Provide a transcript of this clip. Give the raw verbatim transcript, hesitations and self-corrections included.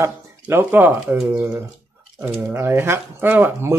แล้วก็เออ เอออะไรฮะก็เรียกว่ามือ